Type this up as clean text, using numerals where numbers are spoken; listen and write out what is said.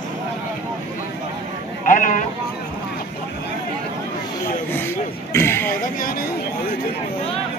Hello.